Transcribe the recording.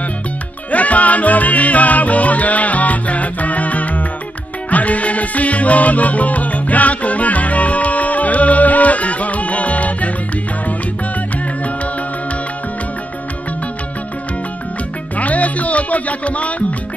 Epanọ ri ahwo riẹ ọtẹta. A re si ologbo phia kẹ oma o. Evaọ uwou. A re si ologbo phia kẹ oma.